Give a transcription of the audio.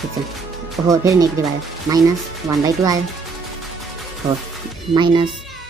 ठिक छ। ओहो, फेरि नेगेटिभ आयो, -1/2 आयो। हो, माइनस।